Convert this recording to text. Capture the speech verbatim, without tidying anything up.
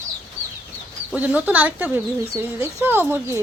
ওই যে নতুন আরেকটা বেবি হয়েছে, দেখছো মুরগি।